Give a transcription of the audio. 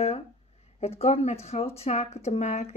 Het kan met geldzaken te maken.